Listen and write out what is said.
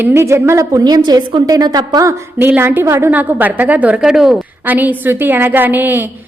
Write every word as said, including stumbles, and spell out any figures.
ఎన్ని జన్మల పుణ్యం చేసుకుంటేనో తప్ప నీలాంటి వాడు నాకు భర్తగా దొరకడు అని శృతి అనగానే.